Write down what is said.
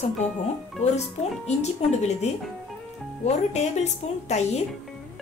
போகும். ஒரு ஸ்பூன் இஞ்சி பூண்டு விழுது, 1 டேபிள் ஸ்பூன் தயிர்.